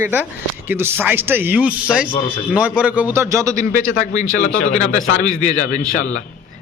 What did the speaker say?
এটা কিন্তু সাইজটা হিউজ সাইজ। বড় size। 9 পরে কবুতর যতদিন বেঁচে থাকবে ইনশাল্লাহ ততদিন আপনার সার্ভিস দিয়ে যাবে ইনশাল্লাহ।